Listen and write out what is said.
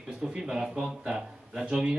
Questo film racconta la giovinezza.